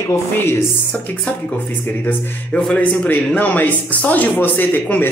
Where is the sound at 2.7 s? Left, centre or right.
Centre.